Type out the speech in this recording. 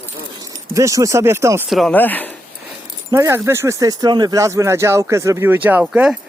Wyszły sobie w tą stronę. No i jak wyszły z tej strony, wlazły na działkę, zrobiły działkę.